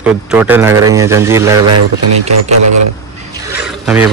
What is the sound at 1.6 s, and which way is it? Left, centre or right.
Speech, right.